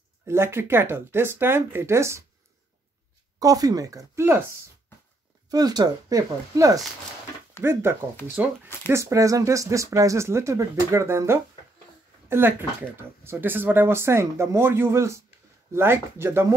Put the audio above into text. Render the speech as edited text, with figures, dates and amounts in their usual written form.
Electric kettle. This time it is coffee maker plus filter paper plus with the coffee. So this present is, this price is little bit bigger than the electric kettle. So this is what I was saying. The more you will like, the more.